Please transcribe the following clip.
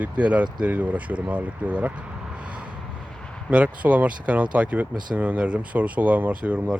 El aletleriyle uğraşıyorum ağırlıklı olarak. Meraklısı olan varsa kanalı takip etmesini öneririm. Sorusu olan varsa yorumlar.